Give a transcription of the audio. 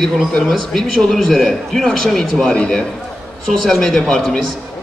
Konuklarımız, bilmiş olduğunuz üzere dün akşam itibariyle sosyal medya partimiz.